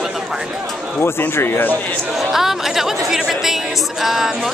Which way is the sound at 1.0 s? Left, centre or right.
Left.